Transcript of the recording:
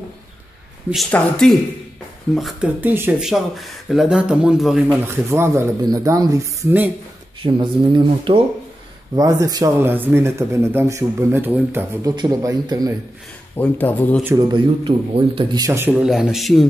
משטרתי, מחתרתי, שאפשר לדעת המון דברים על החברה ועל הבן אדם לפני שמזמינים אותו, ואז אפשר להזמין את הבן אדם שהוא באמת רואים את העבודות שלו באינטרנט, רואים את העבודות שלו ביוטיוב, רואים את הגישה שלו לאנשים.